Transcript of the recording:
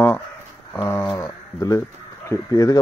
ഇതിൽ ഏത്?